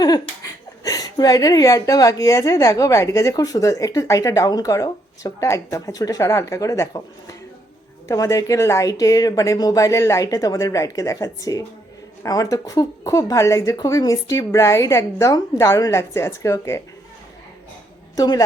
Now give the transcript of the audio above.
ব্রাইডের হেয়ারটা বাকি আছে। দেখো ব্রাইডের কাছে খুব সুন্দর। একটু আইটা ডাউন করো, চোখটা একদম, হ্যাঁ, চুলটা সরা হালকা করে। দেখো তোমাদেরকে লাইটের, মানে মোবাইলের লাইটে তোমাদের ব্রাইডকে দেখাচ্ছি। আমার তো খুব খুব ভালো লাগছে, খুবই মিষ্টি ব্রাইড, একদম দারুণ লাগছে আজকে ওকে। তুমি।